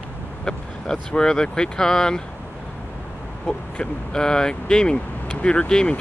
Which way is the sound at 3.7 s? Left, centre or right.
Centre.